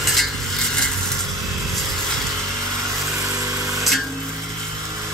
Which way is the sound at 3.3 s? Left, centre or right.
Right.